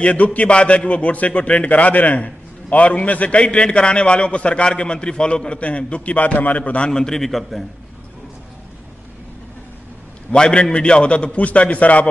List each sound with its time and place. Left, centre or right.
0.0 s a man's voice: left
6.9 s a man's voice: centre
10.3 s a man's voice: centre